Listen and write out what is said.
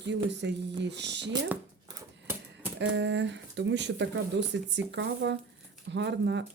Хотілося її ще, тому що така досить цікава, гарна.